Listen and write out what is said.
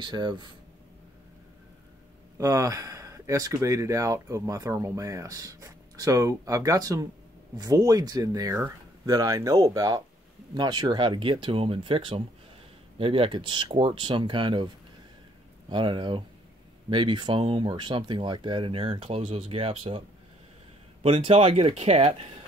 Have excavated out of my thermal mass. So I've got some voids in there that I know about. Not sure how to get to them and fix them. Maybe I could squirt some kind of, I don't know, maybe foam or something like that in there and close those gaps up. But until I get a cat,